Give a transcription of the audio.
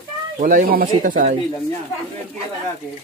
Wala yung mamasita sa ay. Bilang niya. Pero yung pera kasi.